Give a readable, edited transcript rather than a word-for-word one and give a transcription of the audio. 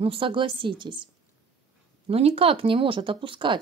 Ну, согласитесь. Ну, никак не может опускать.